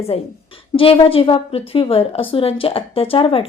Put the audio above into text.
जाईल. जेव्हा जेव्हा पृथ्वीवर असुरांचे अत्याचार वाढले.